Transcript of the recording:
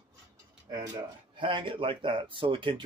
And hang it like that so it can